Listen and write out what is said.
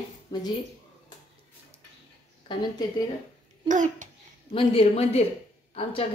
म्हणजे काय म्हणते ते? घट. मंदिर, मंदिर आमच्या.